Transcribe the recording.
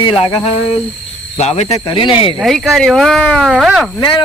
લાગે હે વાવેતર કર્યું નહીં. નહીં કર્યું. હા, મેં.